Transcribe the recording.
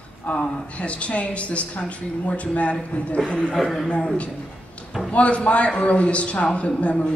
Has changed this country more dramatically than any other American. One of my earliest childhood memories.